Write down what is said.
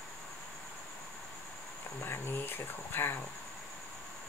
ประมาณนี้คือคร่าวๆ